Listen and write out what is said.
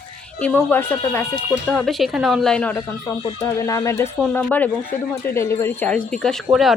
Imo হোয়াটসঅ্যাপে message করতে হবে, সেখানে online order confirm করতে হবে, নাম, address, phone number এবং শুধুমাত্র ডেলিভারি চার্জ বিকাশ করে।